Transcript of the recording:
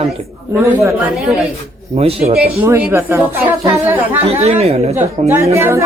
মহিষবাতান। মহিষবাতান। কি ইউনিয়ন এটা? কোন ইউনিয়ন?